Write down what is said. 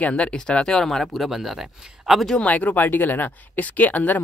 के अंदर इस तरह से, और हमारा पूरा बन जाता है। अब जो माइक्रो पार्टिकल है ना, इसके अंदर।